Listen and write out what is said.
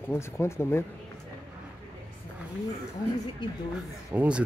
11 quanto da manhã? 11 e 12. 11.